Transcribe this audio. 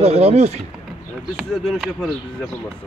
Da kıramıyoruz ki. Biz size dönüş yaparız biz yapamazsak.